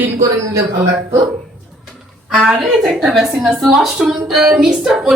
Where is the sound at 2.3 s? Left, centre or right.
Centre.